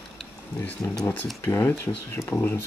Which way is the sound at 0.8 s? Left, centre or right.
Left.